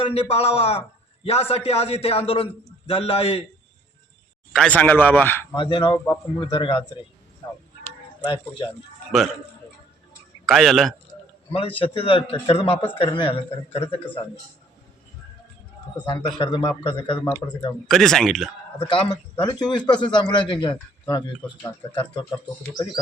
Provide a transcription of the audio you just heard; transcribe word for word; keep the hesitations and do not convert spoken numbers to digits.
पाळावा यासाठी आज इथे आंदोलन झालेलं आहे. काय सांगाल बाबा? माझे नाव बापू मुरलीधर गात्रे, नाव रायपूरचे आम्ही. बर, काय झालं? आम्हाला शेतीचा कर्ज माफच करणे आलं तर कर्ज कसं आम्ही आता सांगता कर्ज माफ कसं, कर्ज माफ कसं काम? कधी सांगितलं? आता काम झालं चोवीस पासून सांगू नाही, दोन हजार चोवीस पासून सांगता, करतो करतो करतो, कधी.